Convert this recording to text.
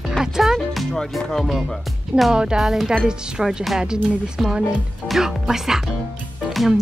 Hat on? Destroyed your comb over. No, darling, Daddy's destroyed your hair, didn't he, this morning? What's that? Yum,